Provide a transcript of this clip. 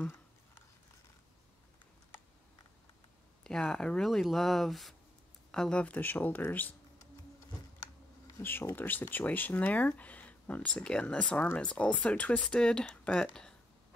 Yeah, I really love the shoulders. The shoulder situation there. Once again, this arm is also twisted, but